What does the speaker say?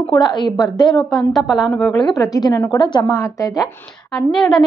ಕೂಡ ಈ ಬರದೇ ಇರೋಂಥ ಫಲಾನುಭವಿಗಳಿಗೆ ಪ್ರತಿದಿನವೂ ಕೂಡ ಜಮಾ ಆಗ್ತಾ ಇದೆ. 12ನೇ.